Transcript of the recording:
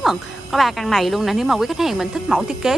Lận, có ba căn này luôn nè. Nếu mà quý khách hàng mình thích mẫu thiết kế.